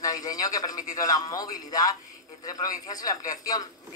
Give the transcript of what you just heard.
Navideño que ha permitido la movilidad entre provincias y la ampliación.